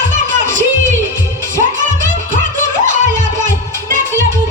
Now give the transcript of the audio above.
মাসি, সকল দুঃখ দূর হইয়া যায় দেখলে।